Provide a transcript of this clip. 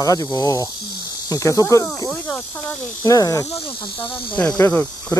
가지고 계속 오히려 차라리 네. 약 먹이면 간단한데. 네, 그래서.